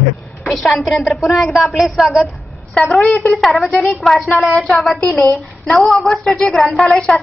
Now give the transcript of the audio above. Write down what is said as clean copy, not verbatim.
विश्रांतीनंतर पुन्हा एकदा आपले स्वागत. सागरोळी येथील सार्वजनिक वाचनालयाच्या वतीने 9 ऑगस्ट रोजी ग्रंथालय.